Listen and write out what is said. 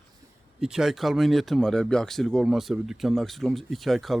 2 ay kalmaya niyetim var. Yani bir aksilik olmazsa, bir dükkanda aksilik olmazsa 2 ay kalmaya.